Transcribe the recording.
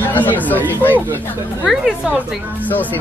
That's like a salty bake. Really salty. Salty.